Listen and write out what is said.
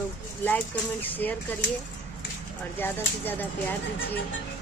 Like, comment, share करिए और ज़्यादा से ज़्यादा प्यार दीजिए।